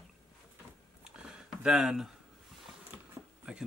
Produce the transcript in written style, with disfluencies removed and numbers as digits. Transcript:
Then I can